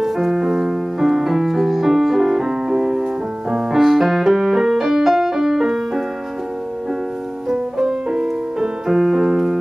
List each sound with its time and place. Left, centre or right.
0.0 s music: centre
7.4 s music: centre
8.1 s music: right
8.8 s piano: centre